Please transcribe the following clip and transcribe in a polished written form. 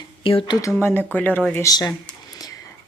І отут у мене кольорові ще.